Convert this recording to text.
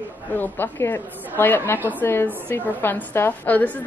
Little buckets, light up necklaces, super fun stuff. Oh, this is